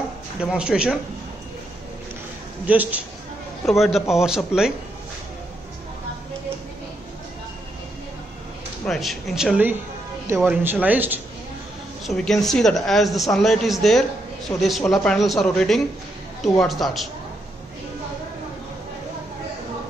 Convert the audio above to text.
Demonstration. Just provide the power supply. Right, initially they were initialized. So we can see that as the sunlight is there, so these solar panels are rotating towards that.